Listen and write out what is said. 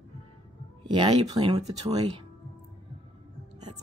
Yeah, you playing with the toy? That's